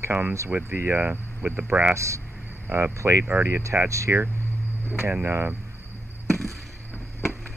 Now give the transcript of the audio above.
Comes with the brass plate already attached here, and.